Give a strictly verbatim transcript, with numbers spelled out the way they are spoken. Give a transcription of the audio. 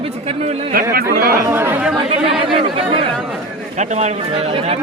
Cut ಮಾಡಿಬಿಡ್ರಿ.